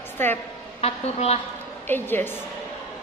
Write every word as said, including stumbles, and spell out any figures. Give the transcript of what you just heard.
Step. Aturlah. Adjust.